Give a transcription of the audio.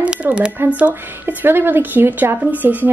This little lip pencil, it's really, really cute. Japanese stationery.